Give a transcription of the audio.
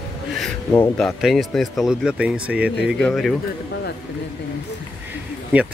Ну да, теннисные столы для тенниса, я это и говорю. Это палатка для тенниса. Нет.